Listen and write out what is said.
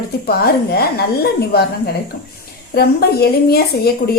பாருங்க, நல்ல நிவாரணம் கிடைக்கும். ரொம்ப எளிமையா செய்யக்கூடிய.